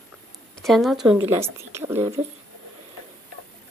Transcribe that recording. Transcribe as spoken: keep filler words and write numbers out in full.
Bir tane daha turuncu lastik alıyoruz.